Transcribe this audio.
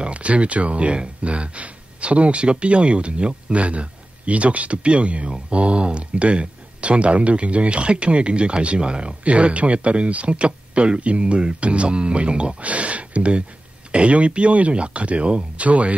재밌죠. 예. 네. 서동욱 씨가 B형이거든요. 네네. 이적 씨도 B형이에요. 근데 전 나름대로 굉장히 혈액형에 굉장히 관심이 많아요. 예. 혈액형에 따른 성격별 인물 분석 뭐 이런 거. 근데 A형이 B형이 좀 약하대요. 저